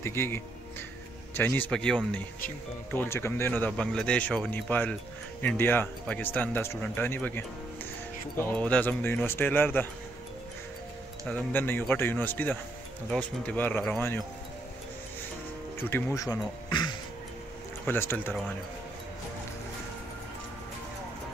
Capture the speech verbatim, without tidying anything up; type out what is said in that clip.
کېږي. چاینیز پکې یو هم نه، ټول چې کوم دی نو د بنګلادیش او نیپال، انډیا، پاکستان دا سټوډنټان دي پکې. او دا زموږ د یونیورسټۍ لار ده، دا زموږ دننه یو غټه یونیورسټي ده. نو دا اوس موږ ترې بهر را روان یو، چوټي مو وشوه نو خپل هسټل ته روان یو.